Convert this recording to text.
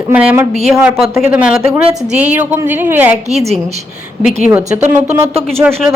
মানে আমার বিয়ে হওয়ার পর থেকে তো মেলাতে ঘুরে যাচ্ছে, যেই রকম জিনিস ওই একই জিনিস বিক্রি হচ্ছে। তো নতুনত্ব কিছু আসলে।